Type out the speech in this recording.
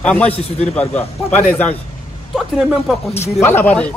Ah, moi, je suis soutenu par quoi? Pas des anges. Toi, tu n'es même pas considéré. Va là-bas.